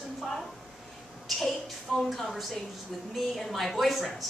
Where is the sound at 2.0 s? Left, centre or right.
Centre.